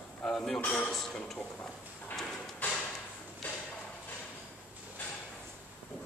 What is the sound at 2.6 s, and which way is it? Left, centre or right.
Drawer open or close, left.